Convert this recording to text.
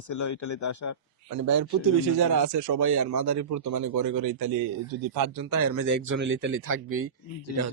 ছিল ইটালিতে আসার। মানে বাইরের প্রতিবেশী যারা আছে সবাই, আর মাদারীপুর তো মানে ঘরে ঘরে ইতালি, যদি পাঁচজন থাকে এর মধ্যে একজনের ইতালি থাকবেই। এটা।